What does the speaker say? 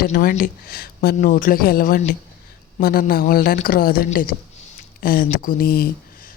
తినమండి, మన నోట్లోకి వెళ్ళవండి, మనం నమలడానికి రాదండి అది. అందుకని.